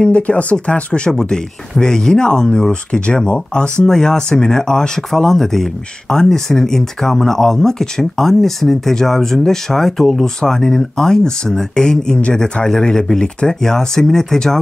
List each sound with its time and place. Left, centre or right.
0.0 s speech: left; by 14.6 s centre